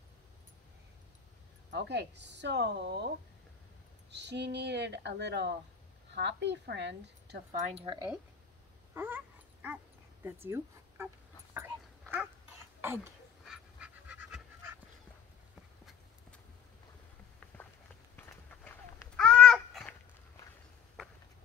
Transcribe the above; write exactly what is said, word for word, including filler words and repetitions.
Okay, so she needed a little hoppy friend to find her egg. Uh-huh. That's you? Okay. Egg.